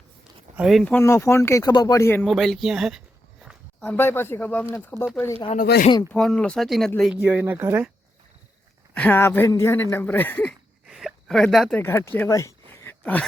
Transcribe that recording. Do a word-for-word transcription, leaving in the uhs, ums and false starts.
હવે એને ફોનમાં ફોન કઈ ખબર પડી એને મોબાઈલ ક્યાં હે. અને ભાઈ પછી ખબર અમને ખબર પડી કે આનો ભાઈ ફોન સચિન જ લઈ ગયો એના ઘરે. હા ભાઈ, ધ્યાન નંબરે હવે દાંતે કાઢીએ ભાઈ.